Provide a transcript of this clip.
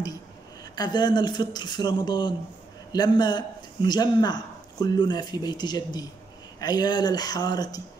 أذان الفطر في رمضان لما نجمع كلنا في بيت جدي، عيال الحارة.